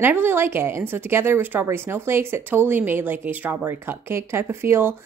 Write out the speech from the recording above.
And I really like it. And so together with strawberry snowflakes, it totally made like a strawberry cupcake type of feel.